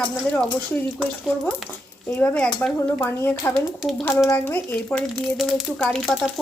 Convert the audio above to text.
আপনাদের অবশ্যই রিকোয়েস্ট করব, এইভাবে একবার হলেও বানিয়ে খাবেন, খুব ভালো লাগবে। এরপরে দিয়ে দেবো একটু কারি পাতা।